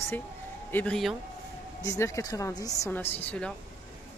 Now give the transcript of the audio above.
Et brillant, 19,90. On a aussi ceux-là.